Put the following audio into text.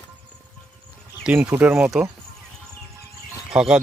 3 ফুটের মতো ফাঁকা।